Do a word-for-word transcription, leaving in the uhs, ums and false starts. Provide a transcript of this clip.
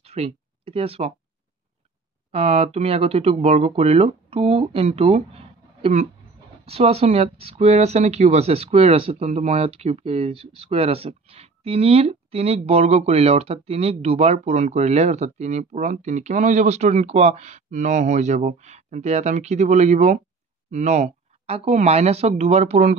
Three. এতিয়া চোৱা, তুমি আগতে এইটোক বৰ্গ কৰিলোঁ, টু ইনটু, চোৱাচোন ইয়াত স্কুৱেৰ আছে নে কিউব আছে? স্কুৱেৰ আছে, তেন্তে মই ইয়াত কিউব দিছোঁ, স্কুৱেৰ আছে। তিনিৰ তিনিক বৰ্গ কৰিলে, অৰ্থাৎ তিনিক দুবাৰ পূৰণ কৰিলে, অৰ্থাৎ তিনি পূৰণ তিনি কিমান হৈ যাব ষ্টুডেণ্ট কোৱা? ন হৈ যাব। তেন্তে ইয়াত আমি কি দিব লাগিব? ন। আকৌ মাইনাছক দুবাৰ পূৰণ।